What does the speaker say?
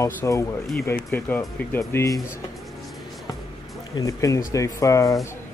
Also, eBay pickup, picked up these Independence Day 5.